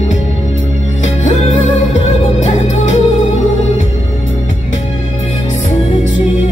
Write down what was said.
보고파도 술에 취해.